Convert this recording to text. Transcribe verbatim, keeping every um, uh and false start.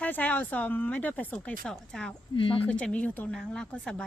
ถ้าใช้ออซอมไม่ได้ผสมไก่สอเจ้า อืม มันคือจะมีอยู่ตรงนั้นเราก็สบาย